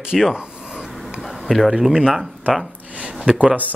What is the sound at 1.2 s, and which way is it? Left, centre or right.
Speech, centre.